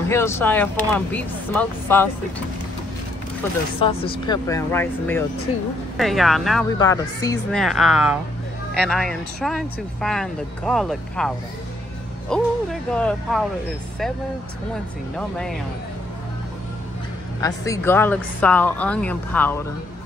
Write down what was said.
Hillshire Farm beef smoked sausage for the sausage, pepper, and rice meal too. Hey y'all, now we about to season that aisle, and I am trying to find the garlic powder. Ooh, that garlic powder is $7.20. No ma'am. I see garlic salt, onion powder.